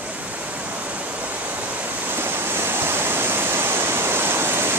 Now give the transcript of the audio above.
(no speech)